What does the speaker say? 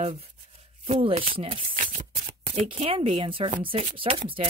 foolishness. It can be in certain circumstances.